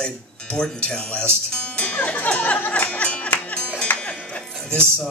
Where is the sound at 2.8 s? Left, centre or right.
Left.